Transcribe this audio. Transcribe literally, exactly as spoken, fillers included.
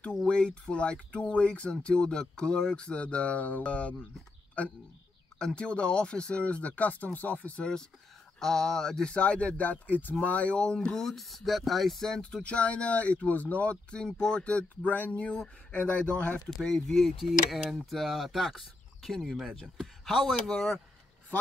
To wait for like two weeks until the clerks, the, the um, un- until the officers, the customs officers, uh, decided that it's my own goods that I sent to China. It was not imported brand new, and I don't have to pay V A T and uh, tax. Can you imagine? However,